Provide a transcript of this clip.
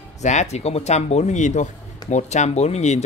Giá chỉ có 140.000 thôi, 140.000.